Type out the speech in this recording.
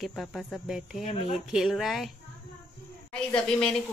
के पापा सब बैठे हैं, मीर खेल रहा है। गाइस अभी मैंने।